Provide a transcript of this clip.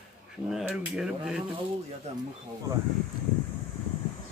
Шунда арив гелип, этип. Авул яда Мых авул.